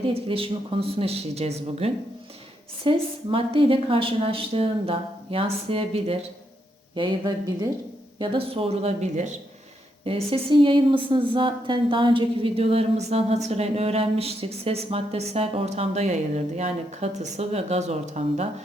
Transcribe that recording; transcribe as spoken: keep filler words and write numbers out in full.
Etkileşimi konusunu işleyeceğiz bugün. Ses madde ile karşılaştığında yansıyabilir, yayılabilir ya da soğrulabilir. Sesin yayılmasını zaten daha önceki videolarımızdan hatırlayın, öğrenmiştik. Ses maddesel ortamda yayılırdı. Yani katı, sıvı ve gaz ortamda.